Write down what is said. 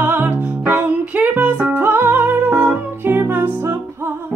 Won't keep us apart, won't keep us apart.